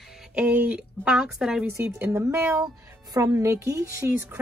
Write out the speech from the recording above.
A box that I received in the mail from Nikki. She's